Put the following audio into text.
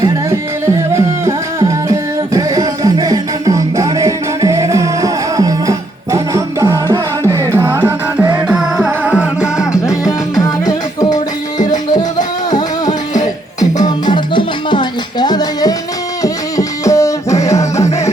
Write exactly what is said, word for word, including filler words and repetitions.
இடையிலே வாரு. நாவில் கூடியிருந்துதான் இப்போ நடத்தும் அம்மா இக்கதையை நீ.